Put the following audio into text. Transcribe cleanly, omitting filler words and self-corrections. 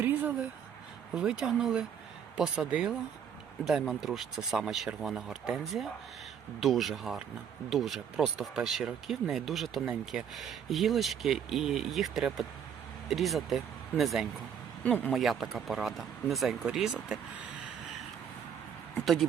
Різали, витягнули, посадила. Diamond Rouge – це сама червона гортензія. Дуже гарна, дуже. Просто в перші роки в неї дуже тоненькі гілочки, і їх треба різати низенько. Ну, моя така порада. Низенько різати. Тоді.